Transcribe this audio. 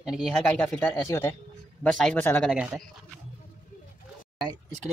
यानी कि हर गाड़ी का फिल्टर ऐसे ही होता है, बस साइज़ बस अलग अलग रहता है। इसके लिए।